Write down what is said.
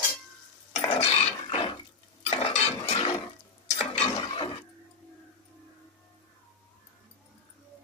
(no speech)